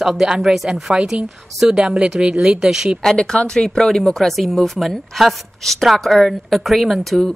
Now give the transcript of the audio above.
Of the unrest and fighting, Sudan military leadership and the country pro-democracy movement have struck an agreement to